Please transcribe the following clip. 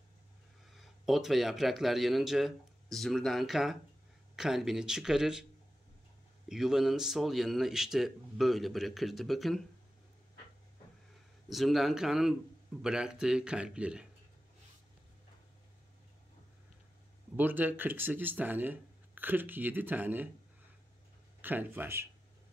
Ot ve yapraklar yanınca Zümrüt Anka kalbini çıkarır. Yuvanın sol yanına işte böyle bırakırdı. Bakın. Zümrüt Anka'nın bıraktığı kalpleri. Burada 48 tane, 47 tane kalp var.